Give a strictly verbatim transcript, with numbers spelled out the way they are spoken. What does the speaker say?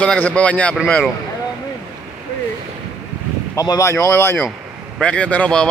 Zona que se puede bañar primero. Vamos al baño, vamos al baño. Ve aquí te ropa.